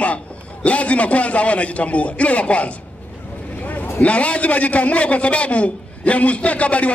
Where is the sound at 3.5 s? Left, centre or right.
Left.